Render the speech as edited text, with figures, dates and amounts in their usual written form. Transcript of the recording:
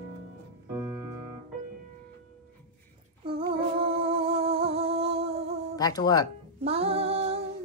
Back to work.